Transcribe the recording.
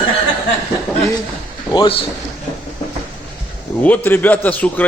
І ось. Вот ребята с Украины.